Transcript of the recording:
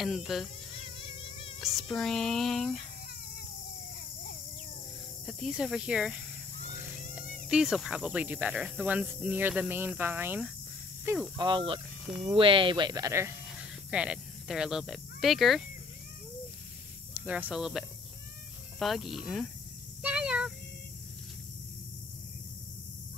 In the spring. But these over here, these will probably do better. The ones near the main vine, they all look way, way better. Granted, they're a little bit bigger. They're also a little bit bug-eaten. Hello.